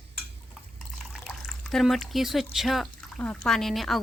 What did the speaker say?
तर मटकी स्वच्छ पाण्याने.